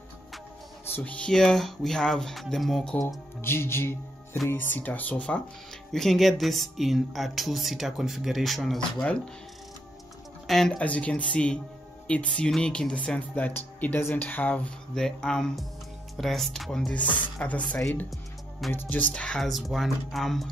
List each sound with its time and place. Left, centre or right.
0.8 s a sound: left
1.1 s speech: centre
3.3 s music: left
4.5 s speech: left
5.9 s speech: centre
8.7 s speech: centre
10.4 s speech: centre
10.8 s speech: centre
15.0 s speech: centre
17.4 s speech: centre
19.5 s speech: centre